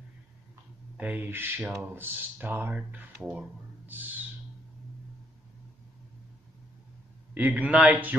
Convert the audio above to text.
They shall start forwards. Ignite.